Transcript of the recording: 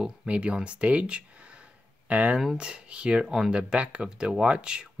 maybe on stage. And here on the back of the watch,